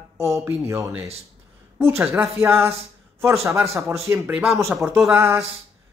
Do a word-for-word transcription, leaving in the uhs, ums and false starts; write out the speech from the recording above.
opiniones. Muchas gracias, Forza Barça por siempre y vamos a por todas.